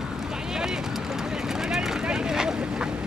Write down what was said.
左左左。